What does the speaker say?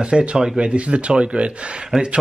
I say toy grade, this is a toy grade, and it's